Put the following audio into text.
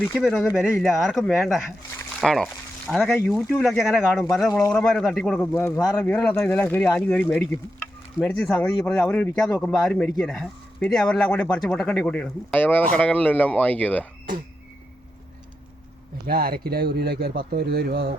വിൽക്കുന്നതിനൊന്നും വിലയില്ല, ആർക്കും വേണ്ട. ആണോ? അതൊക്കെ യൂട്യൂബിലൊക്കെ അങ്ങനെ കാണും. പല ബ്ലോഗർമാർ തട്ടിക്കൊടുക്കും. സാറിന് വീറില്ലാത്ത ഇതെല്ലാം കയറി ആഞ്ഞു കയറി മേടിക്കും. മേടിച്ച് സംഗതി പറഞ്ഞാൽ അവർ വിൽക്കാൻ നോക്കുമ്പോൾ ആരും മേടിക്കില്ല. പിന്നെ അവരെല്ലാം കൊണ്ട് പറിച്ച് പൊട്ടക്കണ്ടി കൊണ്ടിടും. ആയുർവേദ കടകളിലെല്ലാം വാങ്ങിക്കും ഇത്. എല്ലാ അര കിലോ 1 കിലോയ്ക്ക് ഒരു 10-20 രൂപ.